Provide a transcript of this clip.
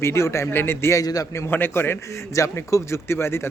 Video টাইমলাইনে দিয়ে যদি আপনি মনে করেন যে আপনি খুব যুক্তিবাদী।